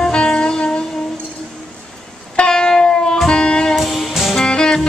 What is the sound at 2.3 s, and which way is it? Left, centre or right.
Music, centre.